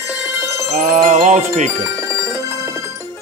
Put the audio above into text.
Loudspeaker.